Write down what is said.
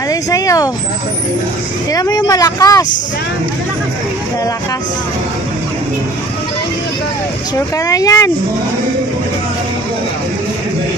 Ano yung sa'yo? Tignan mo yung malakas. Malakas. Sure ka na yan?